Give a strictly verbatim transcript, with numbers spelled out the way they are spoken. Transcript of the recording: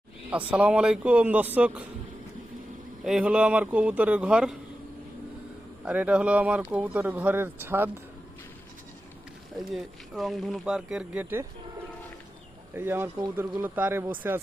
আসসালামু আলাইকুম দর্শক, এই হলো আমার কবুতরের ঘর, আর এটা হলো আমার কবুতরের ঘরের ছাদ। এই যে রংধনু পার্কের গেটে এই যে আমার কবুতরগুলো তারে বসে আছে।